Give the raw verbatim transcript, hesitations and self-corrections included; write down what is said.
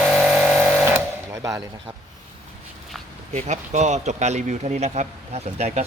ร้อยบาร์เลยนะครับ โอเคครับ ก็จบการรีวิวเท่านี้นะครับ ถ้าสนใจก็